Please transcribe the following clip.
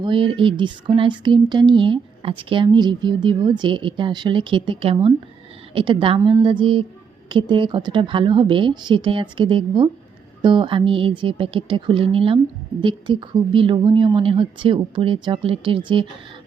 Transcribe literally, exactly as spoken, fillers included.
এর এই ডিসকোন আইসক্রিমটা নিয়ে আজকে আমি রিভিউ দিব যে এটা আসলে খেতে কেমন, এটা দাম আন্দাজে খেতে কতটা ভালো হবে সেটাই আজকে দেখব। তো আমি এই যে প্যাকেটটা খুলে নিলাম, দেখতে খুবই লোভনীয় মনে হচ্ছে। উপরে চকলেটের যে